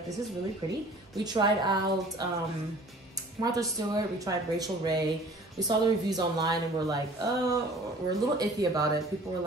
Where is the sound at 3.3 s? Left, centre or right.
Centre.